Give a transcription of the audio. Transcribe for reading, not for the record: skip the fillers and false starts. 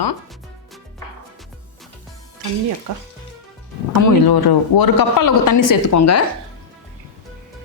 தண்ணி அக்கா. ஆமாம், இதில் ஒரு கப் அளவுக்கு தண்ணி சேர்த்துக்கோங்க.